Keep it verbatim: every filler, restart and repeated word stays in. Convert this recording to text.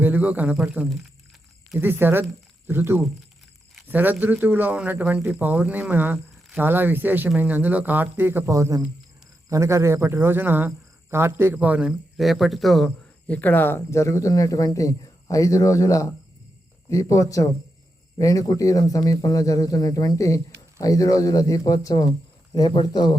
వెలుగు కనపడుతుంది. ఇది శరద్ ఋతువు. శరద్ ఋతువులో ఉన్నటువంటి పౌర్ణిమ చాలా విశేషమైనది. అందులో కార్తీక పౌర్ణమి కనుక రేపటి రోజున కార్తీక పౌర్ణమి. రేపటితో ఇక్కడ జరుగుతున్నటువంటి ఐదు రోజుల దీపోత్సవం, వేణుకుటీరం సమీపంలో జరుగుతున్నటువంటి ఐదు రోజుల దీపోత్సవం రేపటితో.